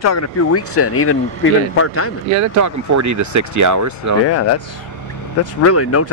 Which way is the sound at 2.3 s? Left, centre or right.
Right.